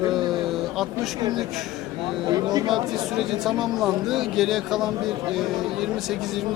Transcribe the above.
60 günlük normal tiz süreci tamamlandı. Geriye kalan bir 28-29